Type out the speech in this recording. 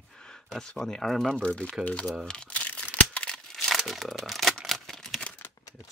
That's funny. I remember because it's.